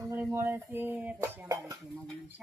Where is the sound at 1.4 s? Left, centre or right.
Right.